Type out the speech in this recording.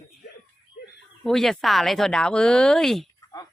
โอ้ยอย่าสาอะไรเถอะดาวเอ้ย